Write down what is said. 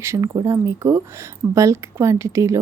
కూడా మీకు బల్క్ క్వాంటిటీలో.